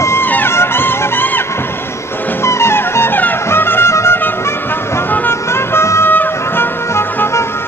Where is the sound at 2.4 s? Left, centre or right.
Left.